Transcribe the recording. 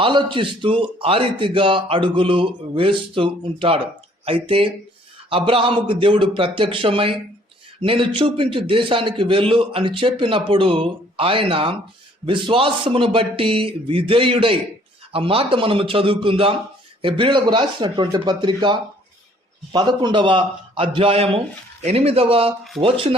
ఆలోచిస్తూ ఆ రీతిగా అడుగులు వేస్తూ ఉంటాడు. అయితే అబ్రహాముకు దేవుడు ప్రత్యక్షమై నేను చూపించు దేశానికి వెళ్ళు అని చెప్పినప్పుడు ఆయన విశ్వాసమును బట్టి విధేయుడై, ఆ మాట మనము చదువుకుందాం. హెబ్రీయులకు రాసినటువంటి పత్రిక 11వ అధ్యాయము 8వ వచనం.